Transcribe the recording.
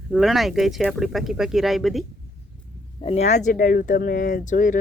લણાઈ ગઈ છે આપણી પાકી પાકી રાઈ બધી. અને આ જે ડાળ્યું તમે જોઈ.